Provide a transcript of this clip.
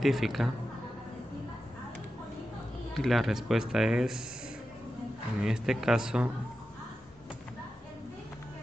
Científica. Y la respuesta es, en este caso,